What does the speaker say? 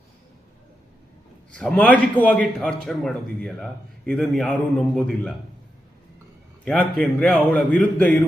ಸಾಮಾಜಿಕವಾಗಿ ಟಾರ್ಚರ್ ಮಾಡೋದಿದೆಯಲ್ಲ, ಇದನ್ನು ಯಾರೂ ನಂಬೋದಿಲ್ಲ. ಯಾಕೆಂದ್ರೆ ಅವಳ ವಿರುದ್ಧ ಇರುವ.